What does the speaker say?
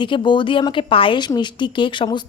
এদিকে বৌদি আমাকে পায়েস, মিষ্টি, কেক সমস্ত।